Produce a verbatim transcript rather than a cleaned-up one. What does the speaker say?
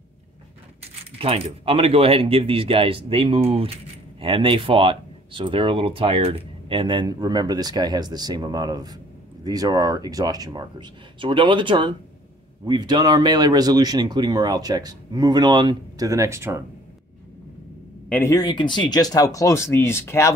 Kind of. I'm gonna go ahead and give these guys, they moved and they fought, so they're a little tired. And then remember, this guy has the same amount of, these are our exhaustion markers. So we're done with the turn. We've done our melee resolution, including morale checks. Moving on to the next turn. And here you can see just how close these cavalry